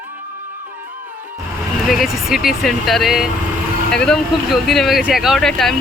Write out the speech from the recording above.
নেমে গেছি সিটি সেন্টারে, একদম খুব জলদি নেমে গেছি, 11টায় টাইম।